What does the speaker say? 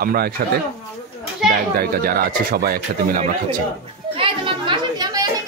আমরা একসাথে দায়ক দায়িকা যারা আছে সবাই একসাথে মিলে আমরা খাচ্ছি।